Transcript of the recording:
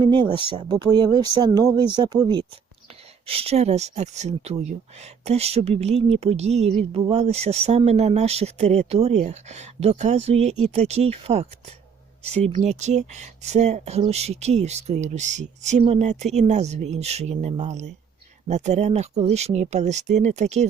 Змінилася, бо появився новий заповіт. Ще раз акцентую, те, що біблійні події відбувалися саме на наших територіях, доказує і такий факт. Срібняки – це гроші Київської Русі, ці монети і назви іншої не мали. На теренах колишньої Палестини таких